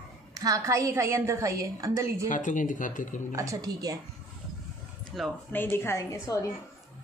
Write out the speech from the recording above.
हाँ खाइए खाइए, अंदर खाइए, अंदर लीजिए। खाते नहीं दिखाते कैमरे। अच्छा ठीक है, लो नहीं दिखाएंगे, सॉरी।